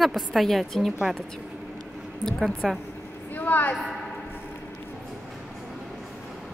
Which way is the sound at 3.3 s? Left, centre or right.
Left.